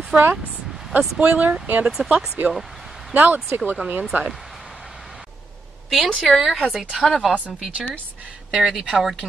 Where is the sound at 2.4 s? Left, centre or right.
Right.